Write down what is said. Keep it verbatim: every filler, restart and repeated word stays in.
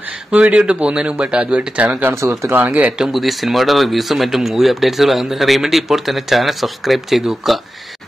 അപ്പോൾ വീഡിയോ ഇട്ട് പോകുന്നതിന് മുമ്പായിട്ട് ആദ്യമായിട്ട് ചാനൽ കാണുന്ന സുഹൃത്തുക്കളാണെങ്കിൽ ഏറ്റവും പുതിയ സിനിമയുടെ റിവ്യൂസും മറ്റും മൂവി അപ്ഡേറ്റ്സുകളും അറിയാൻ വേണ്ടി ഇപ്പോൾ തന്നെ ചാനൽ സബ്സ്ക്രൈബ് ചെയ്ത് വെക്കുക.